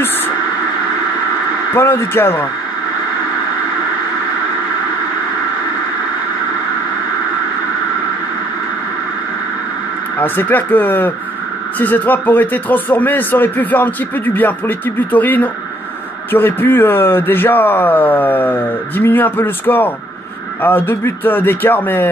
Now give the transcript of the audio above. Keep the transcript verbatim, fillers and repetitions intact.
Pas loin du cadre. Ah, c'est clair que si cette frappe aurait été transformée, ça aurait pu faire un petit peu du bien pour l'équipe du Torino, qui aurait pu euh, déjà euh, diminuer un peu le score à deux buts d'écart, mais...